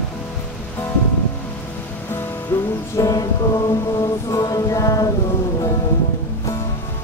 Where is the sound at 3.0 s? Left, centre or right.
Left.